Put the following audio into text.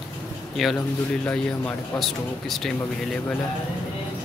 ये अल्हम्दुलिल्लाह ये हमारे पास स्टॉक इस टाइम अवेलेबल है।